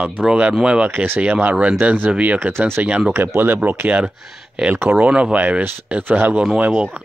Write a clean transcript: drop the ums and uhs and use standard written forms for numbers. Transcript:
Droga nueva que se llama Remdesivir, que está enseñando que puede bloquear el coronavirus. Esto es algo nuevo.